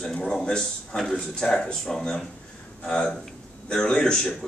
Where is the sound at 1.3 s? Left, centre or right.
Centre.